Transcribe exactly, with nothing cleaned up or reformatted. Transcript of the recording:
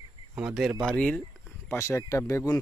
আমাদের বাড়ির পাশে একটা বেগুন।